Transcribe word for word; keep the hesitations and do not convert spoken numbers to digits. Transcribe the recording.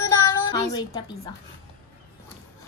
Margherita pizza.